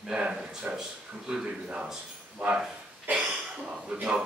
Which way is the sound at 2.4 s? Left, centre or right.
Right.